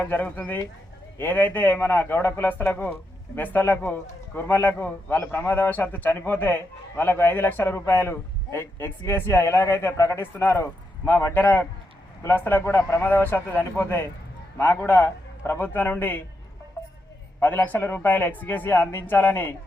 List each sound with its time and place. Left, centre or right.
0.0 s a man's voice: left
11.3 s a man's voice: left
17.7 s a man's voice: left